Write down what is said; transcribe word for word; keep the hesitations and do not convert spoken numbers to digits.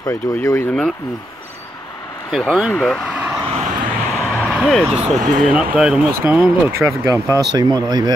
Probably do a U E in a minute and head home, but yeah, just sort of give you an update on what's going on. A lot of traffic going past, so you might not even